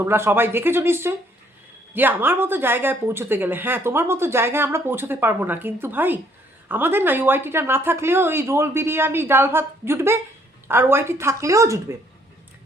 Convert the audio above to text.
তোমরা সবাই দেখেছো নিশ্চয়ই যে আমার মতো জায়গায় পৌঁছতে গেলে, হ্যাঁ তোমার মতো জায়গায় আমরা পৌঁছতে পারবো না, কিন্তু ভাই আমাদের না ওয়াইটিটা না থাকলেও ওই রোল বিরিয়ানি ডাল ভাত জুটবে, আর ওয়াইটি থাকলেও জুটবে।